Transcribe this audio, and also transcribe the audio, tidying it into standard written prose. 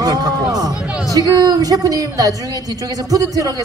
갖고 왔어요. 지금 셰프님 나중에 뒤쪽에서 푸드트럭에.